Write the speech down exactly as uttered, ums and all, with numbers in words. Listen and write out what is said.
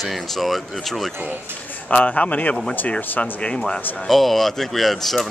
Seen, so it, it's really cool. Uh, how many of them went to your son's game last night? Oh, I think we had seven.